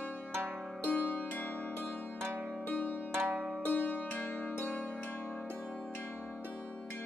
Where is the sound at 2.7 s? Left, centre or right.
Left.